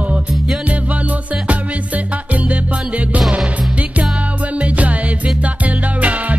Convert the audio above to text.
You never know say I say I in the pan they go. The car when me drive it a Eldorado.